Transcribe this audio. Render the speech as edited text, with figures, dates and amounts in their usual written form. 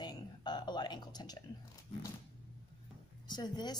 A lot of ankle tension. So this